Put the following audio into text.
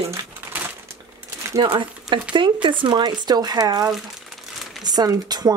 Now, I think this might still have some twine.